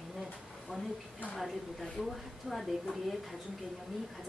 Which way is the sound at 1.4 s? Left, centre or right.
Centre.